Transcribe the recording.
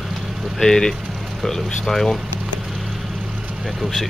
Repaired it, put a little stay on. And of course it